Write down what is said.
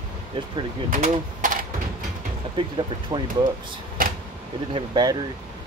It's a pretty good deal. I picked it up for 20 bucks. It didn't have a battery.